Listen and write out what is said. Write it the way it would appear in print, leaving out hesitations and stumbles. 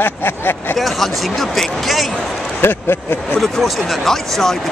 They're hunting the big game. But of course, in the night side, the